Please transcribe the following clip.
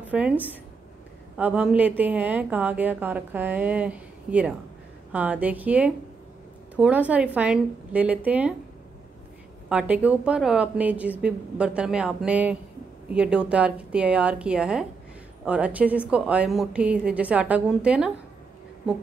Friends, अब हम लेते हैं, कहाँ गया, कहाँ रखा है, ये रहा। हाँ देखिए, थोड़ा सा रिफाइंड ले लेते हैं आटे के ऊपर और अपने जिस भी बर्तन में आपने ये डो तैयार किया है, और अच्छे से इसको मुट्ठी से जैसे आटा गूंदते हैं ना,